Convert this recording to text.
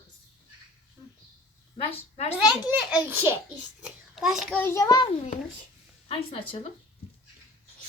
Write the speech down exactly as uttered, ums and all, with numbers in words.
Ver, ver suyu. Renkli öje işte. Başka öje var mıymış? Hangisini açalım?